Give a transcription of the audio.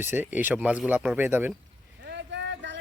এইসব মাছগুলো আপনারা পেয়ে যাবেন।